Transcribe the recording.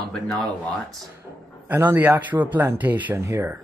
But not a lot. And on the actual plantation here,